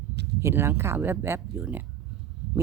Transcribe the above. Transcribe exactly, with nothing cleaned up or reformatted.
เห็นหลังคาแวบๆอยู่เนี่ย